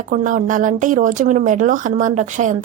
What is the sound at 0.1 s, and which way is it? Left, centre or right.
A woman's voice, right.